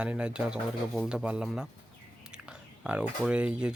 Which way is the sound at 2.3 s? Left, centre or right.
Centre.